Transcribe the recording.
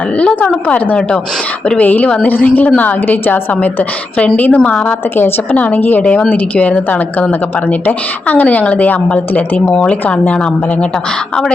നല്ല തണുപ്പായിരുന്നു കേട്ടോ. ഒരു വെയിൽ വന്നിരുന്നെങ്കിലെന്ന് ആഗ്രഹിച്ച ആ സമയത്ത്. ഫ്രണ്ടിൽ നിന്ന് മാറാത്ത കേശപ്പനാണെങ്കിൽ ഇടയെ വന്നിരിക്കുമായിരുന്നു തണുക്കുന്നതെന്നൊക്കെ പറഞ്ഞിട്ട്. അങ്ങനെ ഞങ്ങളിതേ അമ്പലത്തിലെത്തി. മോളിൽ കാണുന്നതാണ് അമ്പലം കേട്ടോ. അവിടെ.